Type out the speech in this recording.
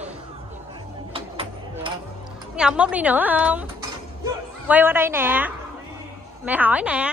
Ngọc mốt đi nữa không? Quay qua đây nè. Mẹ hỏi nè.